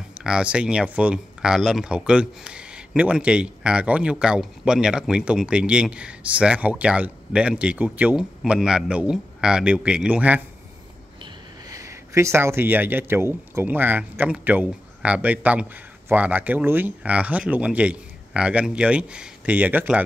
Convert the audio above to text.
Xây nhà vườn, lên thổ cư. Nếu anh chị có nhu cầu, bên nhà đất Nguyễn Tùng Tiền Giang sẽ hỗ trợ để anh chị cô chú mình đủ điều kiện luôn ha. Phía sau thì gia chủ cũng cắm trụ bê tông và đã kéo lưới hết luôn anh chị. Ranh giới thì rất là.